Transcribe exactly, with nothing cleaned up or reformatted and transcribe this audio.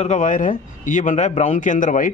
का वायर है, ये बन रहा है ब्राउन के अंदर वाइट।